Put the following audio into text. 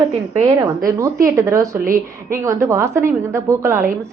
தெய்வத்தின் பேரை வந்து 108 தடவை சொல்லி நீங்கள் வந்து வாசனை மிகுந்த பூக்களாலையும்.